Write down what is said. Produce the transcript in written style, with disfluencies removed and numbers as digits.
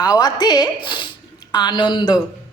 খাওয়াতে আনন্দ।